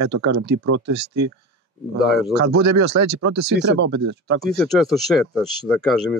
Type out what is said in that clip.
Eto, kažem, ti protesti, kad bude bio sledeći protest, svi treba opet izaći. Tako. Ti se često šetaš, da kažem,